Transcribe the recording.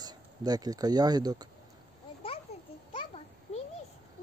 Декілька ягідок.